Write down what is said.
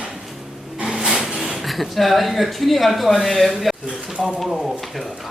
자, 이거 튜닝 할 동안에 우리 저 스카우보로.